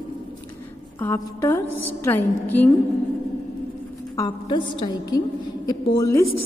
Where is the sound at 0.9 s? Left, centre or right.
Centre.